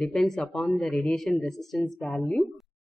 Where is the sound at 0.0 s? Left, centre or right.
Centre.